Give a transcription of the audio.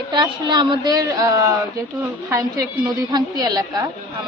এটা আসলে আমাদের যেহেতু হাইমচর একটি নদী ভাঙতি এলাকা,